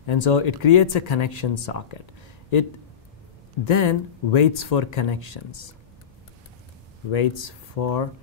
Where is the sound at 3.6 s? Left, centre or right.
Left.